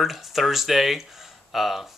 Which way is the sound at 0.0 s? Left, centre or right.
Centre.